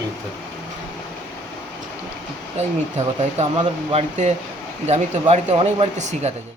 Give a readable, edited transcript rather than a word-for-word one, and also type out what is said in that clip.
মিথ্যা? তাই মিথ্যা কথা। এই তো আমাদের বাড়িতে, আমি তো বাড়িতে অনেক বাড়িতে শেখাতে যাই।